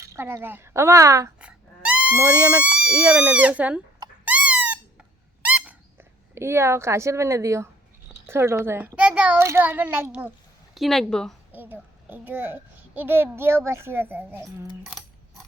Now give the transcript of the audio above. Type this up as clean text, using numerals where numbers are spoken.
করা যায়। ও মা, মরিয়ম ইয়া বেনে দিয়েছেন, ইয়া কাশের বেনে দিও ছোট। দাদা, ওইটা আমার লাগবো। কি নাকবো? এই দিয়েও বাসি বাসা যায়।